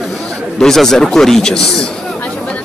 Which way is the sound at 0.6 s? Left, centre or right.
Centre.